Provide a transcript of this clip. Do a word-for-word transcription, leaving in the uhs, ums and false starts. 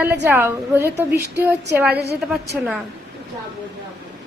তাহলে যাও, রোজে তো বৃষ্টি হচ্ছে, বাজারে যেতে পারছো না। যাবো যাবো।